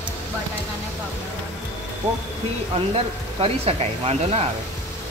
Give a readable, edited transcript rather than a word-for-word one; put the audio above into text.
બટાકાને પકડવાના. કોકથી અંદર કરી શકાય, વાંધો ના આવે.